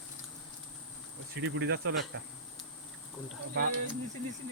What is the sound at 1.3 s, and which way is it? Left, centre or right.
Speech, right.